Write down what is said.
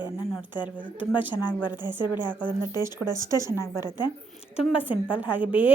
ನೋಡ್ತಾ ಇರ್ಬೋದು, ತುಂಬ ಚೆನ್ನಾಗಿ ಬರುತ್ತೆ. ಹೆಸರುಬೇಳೆ ಹಾಕೋದ್ರಿಂದ ಟೇಸ್ಟ್ ಕೂಡ ಅಷ್ಟೇ ಚೆನ್ನಾಗಿ ಬರುತ್ತೆ. ತುಂಬ ಸಿಂಪಲ್ ಹಾಗೆ ಬೇಗ.